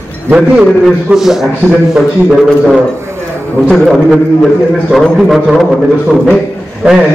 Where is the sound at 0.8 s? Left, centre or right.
Centre.